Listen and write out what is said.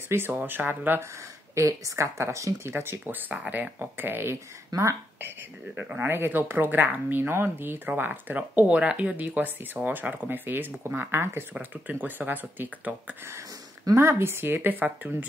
Sui social e scatta la scintilla, ci può stare, ok? Ma non è che lo programmi, no? Di trovartelo. Ora io dico a sti social come Facebook, ma anche e soprattutto in questo caso TikTok, ma vi siete fatti un